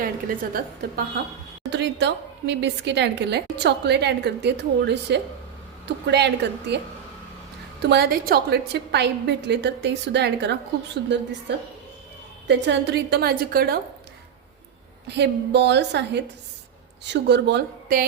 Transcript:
Add केले जातात. तर पहा, तर इथं मी बिस्किट ॲड केलं आहे, चॉकलेट ॲड करते, थोडेसे तुकडे ॲड करते. तुम्हाला ते चॉकलेटचे पाईप भेटले तर ते सुद्धा ॲड करा, खूप सुंदर दिसतात. त्याच्यानंतर इथं माझ्याकडं हे बॉल्स आहेत, शुगर बॉल, ते.